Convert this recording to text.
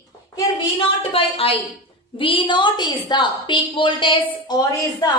Here V naught by I. V naught is the peak voltage, R is the